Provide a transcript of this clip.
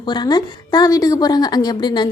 போகிறாங்க. தான் வீட்டுக்கு போகிறாங்க. அங்கே எப்படி.